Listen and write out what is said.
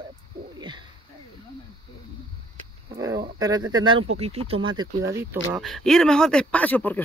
Pero es de tener un poquitito más de cuidadito, ¿va? Ir mejor despacio porque...